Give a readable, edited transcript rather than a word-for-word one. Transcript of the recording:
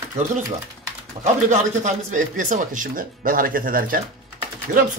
Gördünüz mü? Bak habire bir hareket haliniz ve FPS'e bakın şimdi. Ben hareket ederken. Görüyor musunuz?